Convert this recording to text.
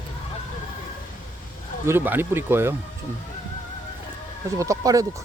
이거 좀 많이 뿌릴 거예요. 좀 사실 뭐 떡발에도.